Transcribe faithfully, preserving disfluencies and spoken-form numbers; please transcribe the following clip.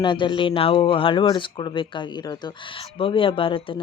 ದಲ್ಲಿ ನಾವು ಅಳವಡಿಸ್ಕೊಳ್ಬೇಕಾಗಿರೋದು ಭವ್ಯ ಭಾರತನ.